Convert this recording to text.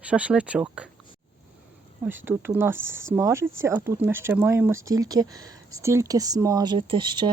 Шашличок. Ось тут у нас смажиться, а тут ми ще маємо стільки, стільки смажити ще.